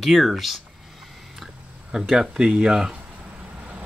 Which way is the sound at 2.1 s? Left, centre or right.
Centre.